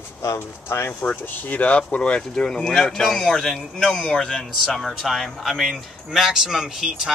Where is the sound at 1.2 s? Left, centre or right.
Left; by 5.8 s centre.